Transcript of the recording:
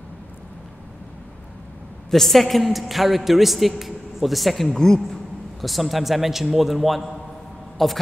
The second characteristic, or the second group, because sometimes I mention more than one, of